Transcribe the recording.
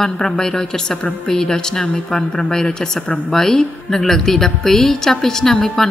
1877ដល់ឆ្នាំ1878 និងលើកទី12 ចាប់ពីឆ្នាំ